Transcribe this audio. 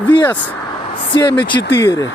Вес 7,4.